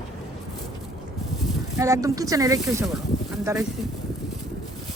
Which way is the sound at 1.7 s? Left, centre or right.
Centre.